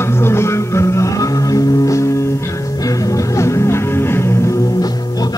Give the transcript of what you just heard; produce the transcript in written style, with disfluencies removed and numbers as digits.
Solo en verdad.